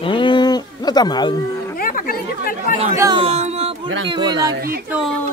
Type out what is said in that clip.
No está mal. ¿Cómo? ¿Por qué me la quitó?